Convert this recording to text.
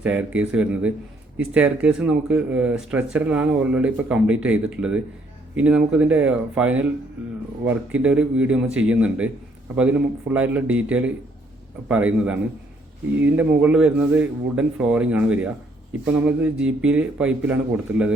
Stair case വരുന്നത്. ഈ stair case നമുക്ക് സ്ട്രക്ചറിലാണ് ഓൾറെഡി ഇപ്പോൾ കംപ്ലീറ്റ് ചെയ്തിട്ടുള്ളത്. ഇനി നമുക്കിതിന്റെ ഫൈനൽ വർക്കിന്റെ ഒരു വീഡിയോ നമ്മൾ ചെയ്യുന്നുണ്ട്. അപ്പോൾ അതിന് ഫുള്ളായിട്ടുള്ള ഡീറ്റെയിൽ പറയുന്നതാണ്. ഇതിന്റെ മുകളിൽ വരുന്നത് വുഡൻ ഫ്ലോറിംഗ് ആണ് വരിക. ഇപ്പോൾ നമ്മളിത് GP പൈപ്പിലാണ് കൊടുത്തിട്ടുള്ളത്.